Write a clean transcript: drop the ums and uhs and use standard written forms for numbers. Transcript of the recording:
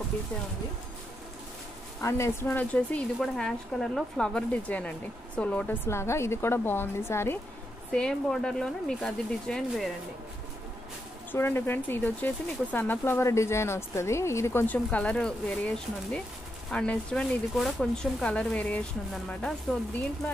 పీసే ఉంది. And next one వచ్చేసి ఇది కూడా హ్యాష్ కలర్లో ఫ్లవర్ డిజైన్ అండి. సో లోటస్ లాగా ఇది కూడా బాగుంది సారీ. సేమ్ బోర్డర్లోనే మీకు అది డిజైన్ వేరండి. చూడండి ఫ్రెండ్స్, ఇది వచ్చేసి మీకు సన్న ఫ్లవర్ డిజైన్ వస్తుంది. ఇది కొంచెం కలర్ వేరియేషన్ ఉంది. And next one ఇది కూడా కొంచెం కలర్ వేరియేషన్ ఉందన్నమాట. సో దీంట్లో